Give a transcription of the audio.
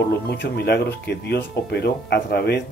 Por los muchos milagros que Dios operó a través.